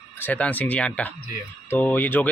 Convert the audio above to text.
शैतान सिंह जी आंटा। जी। तो ये।